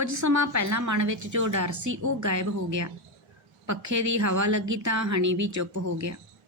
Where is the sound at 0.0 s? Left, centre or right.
Right.